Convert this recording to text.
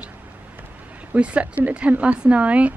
We slept in the tent last night.